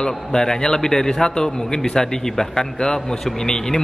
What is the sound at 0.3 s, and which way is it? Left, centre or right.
A man's voice, centre.